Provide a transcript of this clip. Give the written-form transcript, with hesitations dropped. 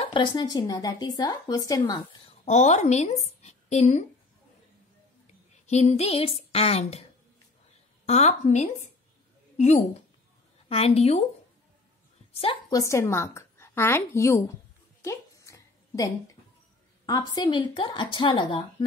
Prashna chinna, that is a question mark. Or means in Hindi it's and. Aap means you. And you, it's a question mark. And you. Okay. Then आपसे मिलकर अच्छा लगा.